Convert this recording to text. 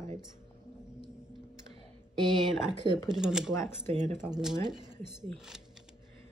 And I could put it on the black stand if I want. Let's see.